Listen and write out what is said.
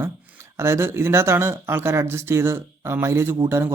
അതായത് ഇതിന്റെ അകത്താണ് ആൾക്കാർ അഡ്ജസ്റ്റ് ചെയ്ത് മൈലേജ് കൂട്ടാനും.